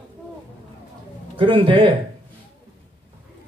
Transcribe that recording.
그런데.